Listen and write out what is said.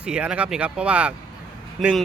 สียนะครับนี่ครับเพราะว่า หนึ่ง